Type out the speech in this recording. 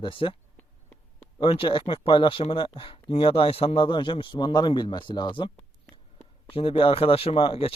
Önce ekmek paylaşımını dünyada insanlardan önce Müslümanların bilmesi lazım. Şimdi bir arkadaşıma geçen